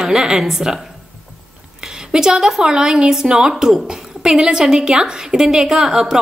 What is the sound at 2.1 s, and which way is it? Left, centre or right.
Speech, centre.